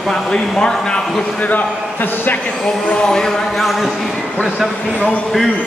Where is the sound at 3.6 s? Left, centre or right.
Centre.